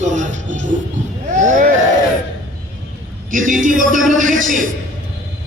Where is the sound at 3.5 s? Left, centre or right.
Right.